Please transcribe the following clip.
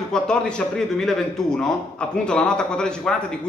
Il 14 aprile 2021, appunto la nota 1440 di cui